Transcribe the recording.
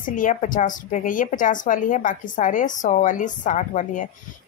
लिया 50 रुपये का। ये 50 वाली है, बाकी सारे 100 वाली, 60 वाली है।